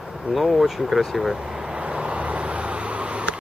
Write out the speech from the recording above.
Но очень красивая.